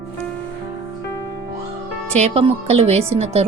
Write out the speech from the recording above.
చేప ముక్కలు వేసిన.